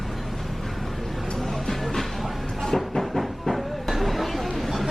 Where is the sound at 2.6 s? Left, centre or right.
Centre.